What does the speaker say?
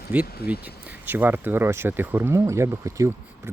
Відповідь, чи варто вирощувати хурму, я би хотів.